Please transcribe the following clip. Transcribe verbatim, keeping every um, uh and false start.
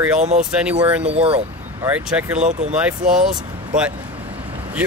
Almost anywhere in the world. All right, check your local knife laws, but you,